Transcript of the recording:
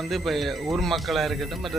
வந்து இப்போ ஊர் மக்களாக இருக்கட்டும், மற்ற.